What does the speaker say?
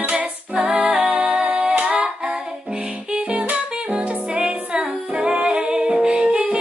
Best part. If you love me, won't you say something? If you